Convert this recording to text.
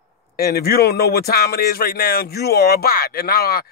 And if you don't know what time it is right now, you are a bot. And I